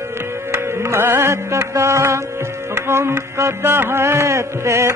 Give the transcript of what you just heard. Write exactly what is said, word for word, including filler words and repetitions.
मैं कदा गम कदा है।